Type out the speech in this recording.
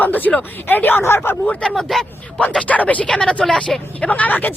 বন্ধ ছিল। এডি অন হওয়ার পর মুহূর্তের মধ্যে 50টারও বেশি ক্যামেরা চলে আসে এবং আমাকে।